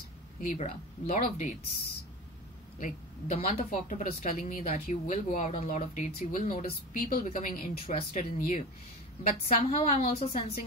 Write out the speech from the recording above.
Libra, lot of dates. Like the month of October is telling me that you will go out on a lot of dates. You will notice people becoming interested in you. But somehow I'm also sensing